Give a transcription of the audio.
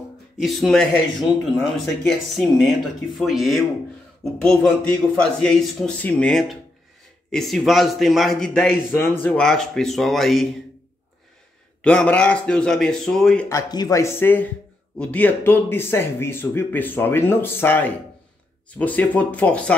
Isso não é rejunto não, isso aqui é cimento, aqui foi eu. O povo antigo fazia isso com cimento. Esse vaso tem mais de 10 anos, eu acho, pessoal, aí. Então, um abraço, Deus abençoe. Aqui vai ser o dia todo de serviço, viu, pessoal? Ele não sai. Se você for forçar